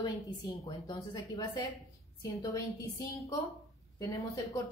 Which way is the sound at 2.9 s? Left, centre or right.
Centre.